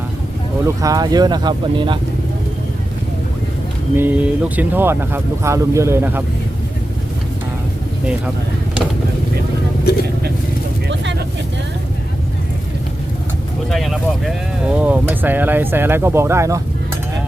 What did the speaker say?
โอ้ลูกค้าเยอะนะครับ วันนี้นะ มีลูกชิ้นทอดนะครับ ลูกค้ารุมเยอะเลยนะครับ นี่ครับ บ่ใส่มะเขือเด้อ ผู้ชายอย่างเราบอกเด้อ โอ้ไม่ใส่อะไรใส่อะไรก็บอกได้เนาะ